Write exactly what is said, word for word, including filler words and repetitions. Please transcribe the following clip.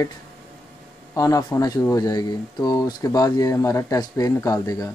On off होना शुरू हो जाएगी। तो उसके बाद ये हमारा टेस्ट पे निकाल देगा।